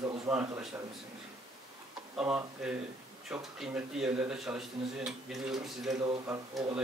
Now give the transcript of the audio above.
Uzman arkadaşlarımızsınız. Ama çok kıymetli yerlerde çalıştığınızı biliyorum. Sizler de o olay.